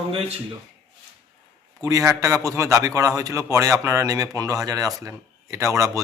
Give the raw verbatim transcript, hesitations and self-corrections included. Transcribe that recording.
সঙ্গেই ছিল। কুড়ি হাজার টাকা প্রথমে দাবি করা হয়েছিল, পরে আপনারা নেমে পনেরো হাজারে আসলেন, এটা ওরা বল।